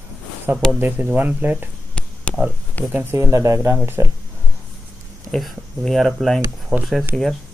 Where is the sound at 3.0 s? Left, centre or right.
Right.